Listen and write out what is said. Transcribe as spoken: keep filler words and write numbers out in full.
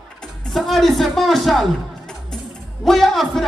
So I say, Marshall, where you have for